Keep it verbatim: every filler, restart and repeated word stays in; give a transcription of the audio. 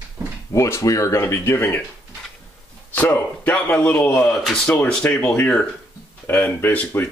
what we are gonna be giving it. So, got my little uh, distiller's table here, and basically